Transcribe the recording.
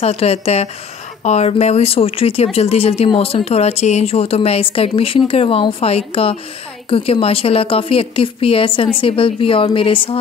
साथ रहता है। और मैं वही सोच रही थी अब जल्दी जल्दी मौसम थोड़ा चेंज हो तो मैं इसका एडमिशन करवाऊँ फ़ाइक का, क्योंकि माशाल्लाह काफ़ी एक्टिव भी है, सेंसेबल भी है और मेरे साथ।